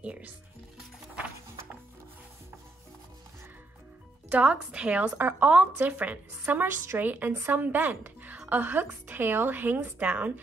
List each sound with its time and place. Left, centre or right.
0.0 s a woman's voice: right
4.3 s a woman's voice: centre
5.1 s a woman's voice: right